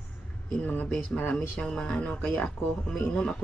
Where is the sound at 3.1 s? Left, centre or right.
Centre.